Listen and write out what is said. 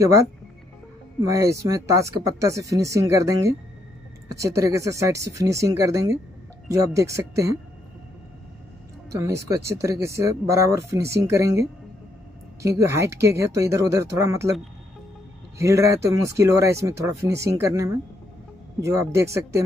के बाद मैं इसमें ताश के पत्ता से फिनिशिंग कर देंगे, अच्छे तरीके से साइड से फिनिशिंग कर देंगे, जो आप देख सकते हैं। तो हम इसको अच्छे तरीके से बराबर फिनिशिंग करेंगे, क्योंकि हाइट केक है तो इधर उधर थोड़ा मतलब हिल रहा है तो मुश्किल हो रहा है इसमें थोड़ा फिनिशिंग करने में, जो आप देख सकते हैं।